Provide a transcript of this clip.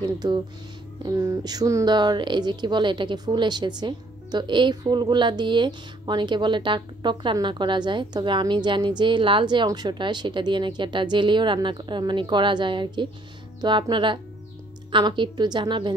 কিন্তু সুন্দর এই যে কি বলে এটাকে, ফুল এসেছে। তো এই ফুলগুলা দিয়ে অনেকে বলে টক রান্না করা যায়, তবে আমি জানি যে লাল যে অংশটা সেটা দিয়ে নাকি একটা জেলিও রান্না মানে করা যায় আর কি। তো আপনারা আমাকে একটু জানাবেন।